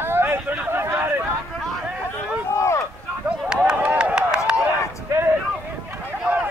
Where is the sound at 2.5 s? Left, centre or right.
Left.